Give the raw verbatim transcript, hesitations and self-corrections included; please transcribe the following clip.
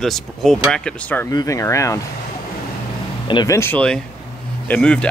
This whole bracket to start moving around, and eventually it moved.